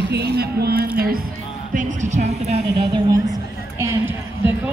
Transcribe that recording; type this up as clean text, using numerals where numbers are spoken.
Game at one, there's things to talk about at other ones, and the goal.